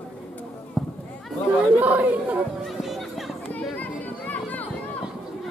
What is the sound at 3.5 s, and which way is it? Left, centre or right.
Children playing, left.